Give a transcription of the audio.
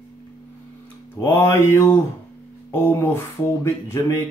To all you homophobic Jamaican.